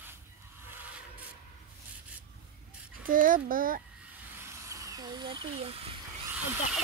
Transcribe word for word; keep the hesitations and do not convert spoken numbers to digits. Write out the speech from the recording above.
T B.